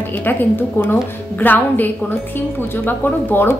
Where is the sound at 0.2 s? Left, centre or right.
Left.